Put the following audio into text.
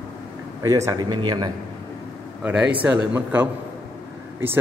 Bây giờ xác định biến nghiệm này. Ở đây x lớn bằng 0, x.